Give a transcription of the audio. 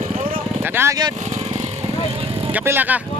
Kada gyud. Kapila ka.